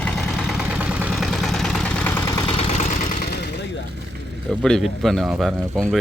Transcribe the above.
எப்படி ஃபிட் பண்ணுவான் பாருங்க.